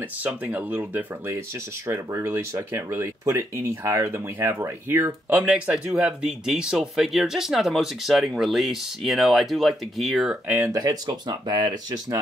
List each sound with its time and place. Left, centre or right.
0.0 s speech: centre
1.9 s speech: right
5.4 s speech: centre
10.3 s speech: right
10.7 s speech: right